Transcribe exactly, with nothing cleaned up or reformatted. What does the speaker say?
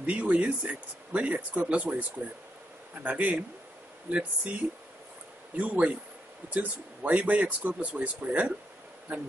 By is x by x square plus y square. And again, let's see uy, which is y by x square plus y square, and